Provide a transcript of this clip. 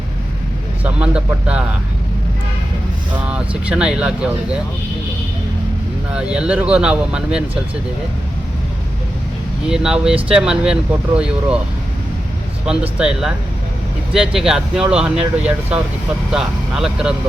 ಸಂಬಂಧಪಟ್ಟ ಶಿಕ್ಷಣ ಇಲಾಖೆಯವ್ರಿಗೆ ಎಲ್ಲರಿಗೂ ನಾವು ಮನವಿಯನ್ನು ಸಲ್ಲಿಸಿದ್ದೀವಿ. ಈ ನಾವು ಎಷ್ಟೇ ಮನವಿಯನ್ನು ಕೊಟ್ಟರೂ ಇವರು ಸ್ಪಂದಿಸ್ತಾ ಇಲ್ಲ. ಇತ್ತೀಚೆಗೆ 17/12/2024ರಂದು.